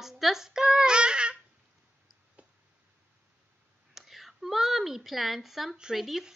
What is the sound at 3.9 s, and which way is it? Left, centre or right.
A woman's voice, centre.